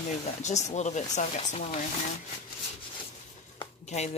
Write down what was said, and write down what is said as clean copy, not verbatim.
Move that just a little bit so I've got some more room here. Okay,